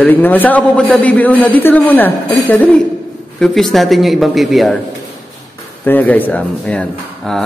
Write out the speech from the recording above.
Galing naman. Saan ka pupunta, Baby Uno? Dito lang muna. Halika, dali. Fuse natin yung ibang PPR. Ito niya guys, ayan.